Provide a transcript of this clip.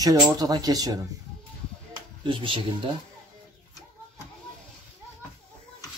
Şöyle ortadan kesiyorum. Düz bir şekilde.